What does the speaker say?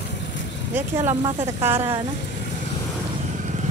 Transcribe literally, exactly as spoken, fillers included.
देखिए लम्बा से दिखा रहा है ना।